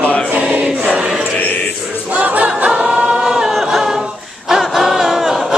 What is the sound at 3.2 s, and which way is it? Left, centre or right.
Choir, centre.